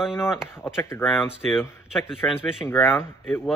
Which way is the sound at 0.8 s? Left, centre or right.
Centre.